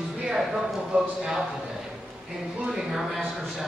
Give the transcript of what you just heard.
We had a couple of folks out today, including our master sound.